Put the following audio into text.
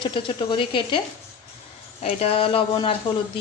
ছোট ছোট করে কেটে এটা লবণ আর হলুদ।